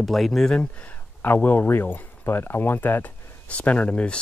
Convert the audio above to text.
Blade moving, I will reel, but I want that spinner to move.